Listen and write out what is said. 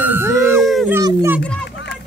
Gracias, gracias.